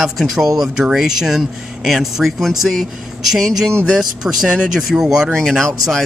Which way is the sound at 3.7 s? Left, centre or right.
Centre.